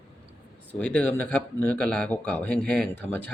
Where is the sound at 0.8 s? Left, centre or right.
Centre.